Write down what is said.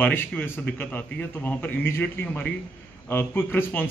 बारिश की वजह से दिक्कत आती है तो वहाँ पर इमीडिएटली हमारी क्विक रिस्पॉन्स।